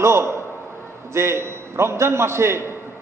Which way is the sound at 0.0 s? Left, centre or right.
Right.